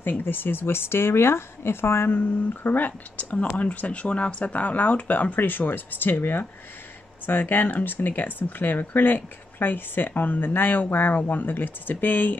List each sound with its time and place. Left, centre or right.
0.0 s speech: left
2.0 s speech: left